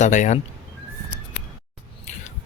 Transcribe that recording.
തടയാൻ.